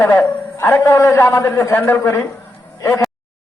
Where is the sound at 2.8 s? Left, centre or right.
Left.